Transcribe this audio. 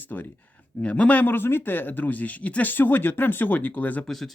Історії. Ми маємо розуміти, друзі, і це ж сьогодні, от прямо сьогодні, коли я записую.